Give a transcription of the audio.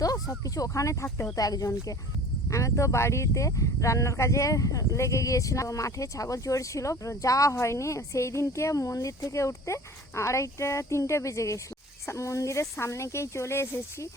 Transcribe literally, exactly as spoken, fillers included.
সব কিছু ওখানে থাকতে হতো একজনকে। আমি তো বাড়িতে রান্নার কাজে লেগে গিয়েছিলাম, মাঠে ছাগল চড়ছিল, যাওয়া হয়নি। সেই দিনকে মন্দির থেকে উঠতে আড়াইটা তিনটে বেজে গেছিলো। মন্দিরের সামনেকেই চলে এসেছি।